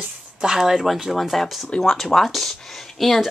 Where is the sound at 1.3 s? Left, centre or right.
Centre.